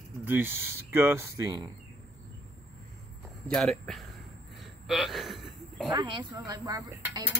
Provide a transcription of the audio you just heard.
Disgusting. Got it. My hand smells like Barbara.